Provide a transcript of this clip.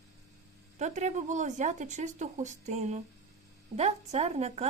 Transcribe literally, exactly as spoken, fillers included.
То треба було взяти чисту хустину. Дав цар наказ.